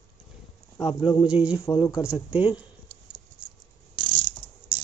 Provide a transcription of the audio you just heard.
आप लोग मुझे इजी फॉलो कर सकते हैं।